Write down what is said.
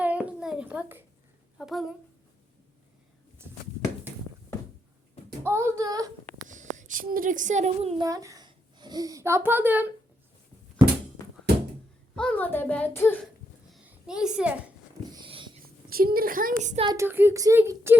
Bundan yapak. Yapalım. Oldu. Şimdi sıra bundan. Yapalım. Olmadı be. Tüh. Neyse. Şimdi hangisi daha çok yükseğe gidecek?